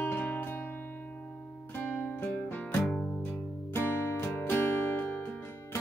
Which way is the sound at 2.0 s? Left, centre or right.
Left.